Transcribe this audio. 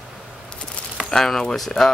I don't know what's.